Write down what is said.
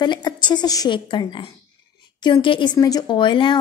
पहले अच्छे से शेक करना है, क्योंकि इसमें जो ऑयल है।